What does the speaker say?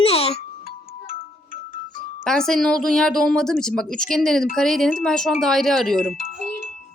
Ne? Ben senin olduğun yerde olmadığım için bak üçgeni denedim, kareyi denedim. Ben şu an daire arıyorum.